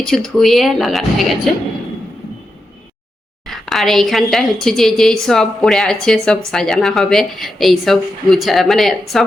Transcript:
কিছু ধুয়ে লাগানো হয়ে গেছে। আর এইখানটায় হচ্ছে যে যেই সব পড়ে আছে সব সাজানো হবে, এই সব গুছা মানে সব।